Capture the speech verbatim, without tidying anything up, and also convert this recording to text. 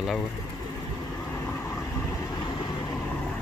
डाला हुआ है।